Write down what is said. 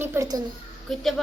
പെടുത്തുന്നു.